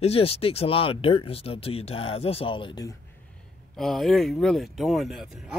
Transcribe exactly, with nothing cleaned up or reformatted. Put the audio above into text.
It just sticks a lot of dirt and stuff to your tires. That's all it do. Uh, it ain't really doing nothing. I